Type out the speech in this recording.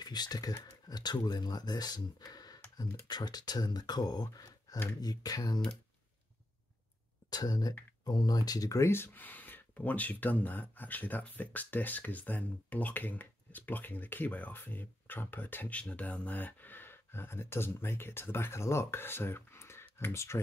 If you stick a tool in like this and try to turn the core, you can turn it all 90 degrees. But once you've done that, actually that fixed disc is then blocking the keyway off, and you try and put a tensioner down there, and it doesn't make it to the back of the lock. So straight.